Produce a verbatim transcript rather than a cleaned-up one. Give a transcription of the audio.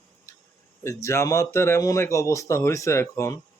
জামাতের এমন এক অবস্থা হয়েছে এখন।